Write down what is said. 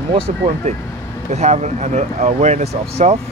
The most important thing is having an awareness of self.